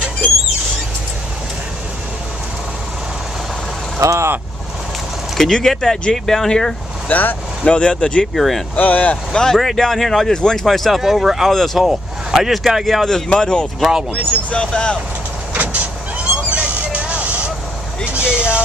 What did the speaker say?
Can you get that Jeep down here? That? No, the Jeep you're in. Oh, yeah. Bye. Bring it down here and I'll just winch myself over out of this hole. I just got to get out of this mud hole. It's a problem. Winch himself out. He can get you out.